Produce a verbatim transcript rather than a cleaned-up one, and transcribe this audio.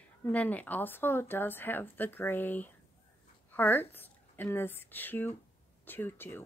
And then it also does have the gray hearts and this cute tutu.